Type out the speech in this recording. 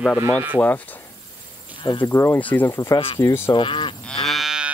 About a month left of the growing season for fescue, so.